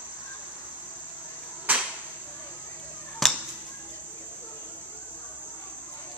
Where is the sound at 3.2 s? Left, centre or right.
Centre.